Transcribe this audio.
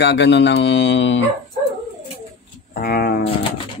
Gaganon ng